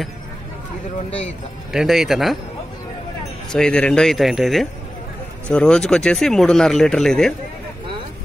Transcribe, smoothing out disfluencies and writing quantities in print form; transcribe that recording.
ఇది రెండో ఈత. రెండో ఈతనా? సో ఇది రెండో ఈత ఏంటి ఇది. సో రోజుకి వచ్చేసి 3.5 లీటర్లు ఇది.